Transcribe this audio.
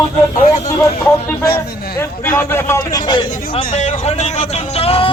Vote দিবেন সন্দ্বীপে, MP হবে মালদ্বীপে। আমরা এরকম নির্বাচন চাই।